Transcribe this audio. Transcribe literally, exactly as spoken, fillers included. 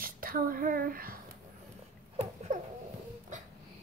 Tell her.